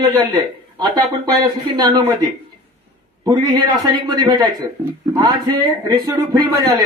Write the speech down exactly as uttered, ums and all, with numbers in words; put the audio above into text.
आलेली आहे. आता आपण पाहिलं असेल की नॅनोमध्ये, पूर्वी हे रासायनिक मध्ये भेटायचं, आज हे रेसिड्यू फ्री मध्ये आले.